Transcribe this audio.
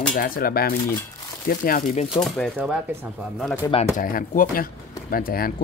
Giá sẽ là 30.000. Tiếp theo thì bên shop về cho bác cái sản phẩm đó là cái bàn chải Hàn Quốc nhá. Bàn chải Hàn Quốc.